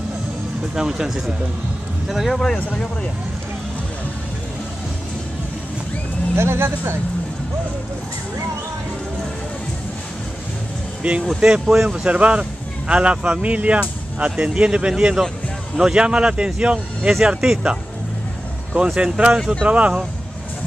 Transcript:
Dame un chancecito. Se lo llevo por allá, se lo llevo por allá. Ya te trae. Bien, ustedes pueden observar a la familia atendiendo y vendiendo. Nos llama la atención ese artista, concentrado en su trabajo.